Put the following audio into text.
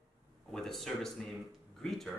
with a service name greeter.